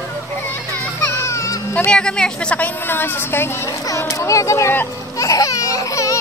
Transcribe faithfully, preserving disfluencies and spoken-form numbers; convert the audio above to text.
Come here, come here. Pasakayin mo na nga si Sky. Come here, come here.